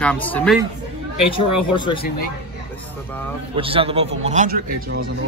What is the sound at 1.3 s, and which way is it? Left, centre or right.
Speech, left.